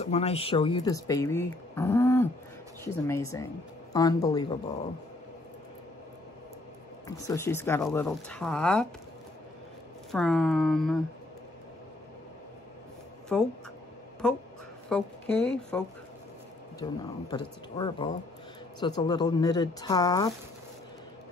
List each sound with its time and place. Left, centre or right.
0.0 s speech: centre
7.1 s speech: centre
10.1 s speech: centre
13.3 s speech: centre
16.8 s speech: centre